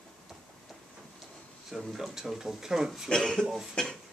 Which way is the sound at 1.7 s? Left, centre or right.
Centre.